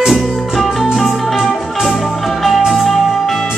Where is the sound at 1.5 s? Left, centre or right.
Centre.